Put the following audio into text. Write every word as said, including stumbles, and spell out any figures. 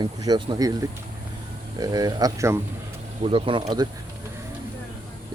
Kuşadası'na geldik. Ee, akşam burada konakladık.